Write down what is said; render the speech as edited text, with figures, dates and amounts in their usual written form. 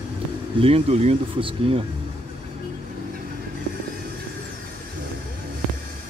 Lindo, lindo Fusquinha.